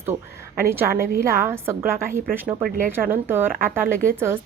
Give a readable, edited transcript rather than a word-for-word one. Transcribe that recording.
आणि जान्हवीला सगळा काही प्रश्न पडल्याच्या नंतर आता लगेचच.